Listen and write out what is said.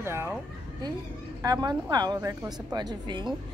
E a manual, né, que você pode vir.